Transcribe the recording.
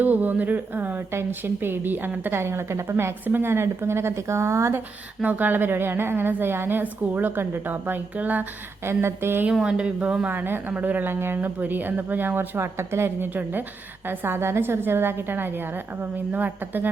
പോകുന്നൊരു ടെൻഷൻ, പേടി, അങ്ങനത്തെ കാര്യങ്ങളൊക്കെ ഉണ്ട്. അപ്പോൾ മാക്സിമം ഞാൻ അടുപ്പിങ്ങനെ കത്തിക്കാതെ നോക്കാനുള്ള പരിപാടിയാണ്. അങ്ങനെ ഞാൻ സ്കൂളൊക്കെ ഉണ്ട് കേട്ടോ. അപ്പോൾ എനിക്കുള്ള എന്നത്തേക്കും മോന്റെ വിഭവമാണ് നമ്മുടെ ഉരുളങ്കിഴങ്ങ് പൊരി. എന്നപ്പോൾ ഞാൻ കുറച്ച് വട്ടത്തിലരിഞ്ഞിട്ടുണ്ട്. സാധാരണ ചെറുതാക്കിയിട്ടാണ് അരിയാറ്. അപ്പം ഇന്ന് വട്ടത്തിൽ.